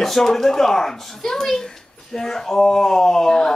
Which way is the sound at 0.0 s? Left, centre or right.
Centre.